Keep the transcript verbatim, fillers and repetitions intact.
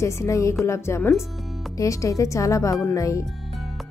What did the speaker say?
చేసిన ఈ గులాబ్ జామున్స్ టేస్ట్ అయితే చాలా బాగున్నాయి.